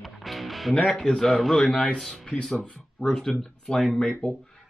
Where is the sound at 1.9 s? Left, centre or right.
Left.